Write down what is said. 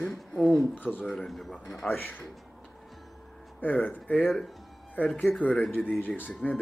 10 kız öğrenci, bakın aşru. Evet, eğer erkek öğrenci diyeceksek ne